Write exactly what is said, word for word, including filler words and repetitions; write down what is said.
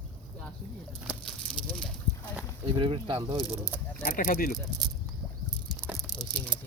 এবারে এবারে টান দাও, ওই করুন। একটা খাওয়া দিল। ওই চিংড়ি।